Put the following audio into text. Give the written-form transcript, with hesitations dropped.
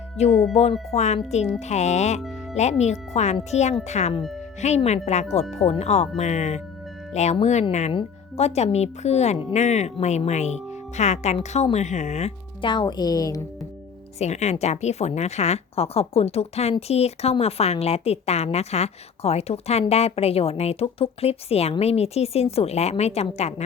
อยู่บนความจริงแท้ และมีความเที่ยงธรรมให้มันปรากฏผลออกมา แล้วเมื่อนั้นก็จะมีเพื่อนหน้าใหม่ๆ พากันเข้ามาหาเจ้าเอง เสียงอ่านจากพี่ฝนนะคะ ขอขอบคุณทุกท่านที่เข้ามาฟังและติดตามนะคะ ขอให้ทุกท่านได้ประโยชน์ในทุกๆคลิปเสียงไม่มีที่สิ้นสุดและไม่จำกัดนะ